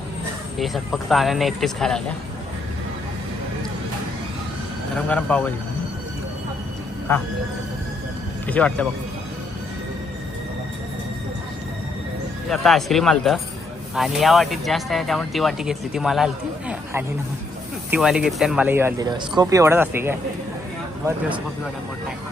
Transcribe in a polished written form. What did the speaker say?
हे सग फक्त आनंद एकटीच खायला आल्या. गरम गरम पावभाजी. हा, कशी वाटते बघ. आता आईस्क्रीम आलं आणि या वाटीत जास्त आहे, त्यामुळे ती वाटी घेतली. ती मला आलती आणि ती वाली घेतली आणि मला ही वाली दिली. स्कोप एवढाच असते काय? मग स्कोप एवढा मोठा आहे.